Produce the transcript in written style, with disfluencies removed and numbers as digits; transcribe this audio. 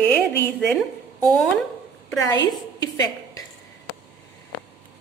Reason, own price effect.